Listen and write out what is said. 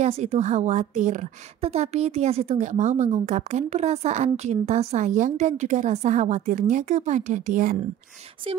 Tias itu khawatir, tetapi Tias itu nggak mau mengungkapkan perasaan cinta, sayang, dan juga rasa khawatirnya kepada Dian.